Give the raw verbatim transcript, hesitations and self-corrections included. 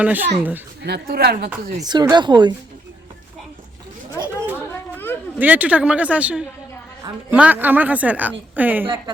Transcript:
অনেক সুন্দর। না তুরার মতো। শুরুটা কই? দিকে একটু ঠাকুমার কাছে আসে। মা আমার কাছে। আ- এ।